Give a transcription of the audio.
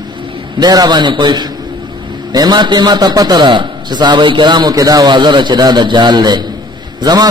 دی را باندې پوه شو. ما ته پته ده چې صحابه کرامو کې دا واضح ده چې دا دجال دی. زما.